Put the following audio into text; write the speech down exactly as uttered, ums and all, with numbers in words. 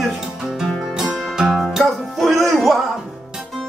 A casa foi leiloada.